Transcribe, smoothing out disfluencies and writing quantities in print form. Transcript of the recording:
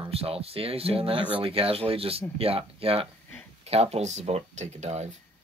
Himself. See how he's doing that really casually? Just, yeah. Capitals is about to take a dive.